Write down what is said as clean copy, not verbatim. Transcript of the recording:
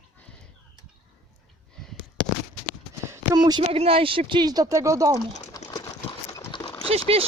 To musimy jak najszybciej iść do tego domu. Przyspiesz.